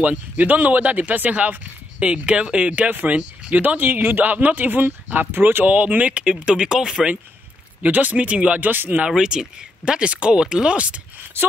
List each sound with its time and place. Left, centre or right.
0.0 s speech: right; by 7.1 s centre
7.8 s speech: right
8.5 s speech: right
9.0 s speech: centre
11.4 s speech: right